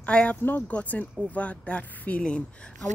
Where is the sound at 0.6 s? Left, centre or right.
Left.